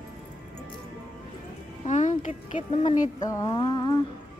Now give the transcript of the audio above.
Ah, cute-cute naman ito.